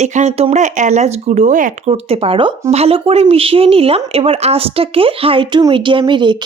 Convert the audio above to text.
এখানে তোমরা এলাচ গুঁড়োও অ্যাড করতে পারো। ভালো করে মিশিয়ে নিলাম। এবার আঁচটাকে হাই টু মিডিয়ামে রেখে।